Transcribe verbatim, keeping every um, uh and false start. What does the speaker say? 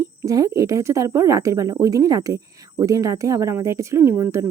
যাই হোক, এটা হচ্ছে তারপর রাতের বেলা, ওই দিনই রাতে, ওই দিন রাতে আবার আমাদের একটা ছিল নিমন্ত্রণ।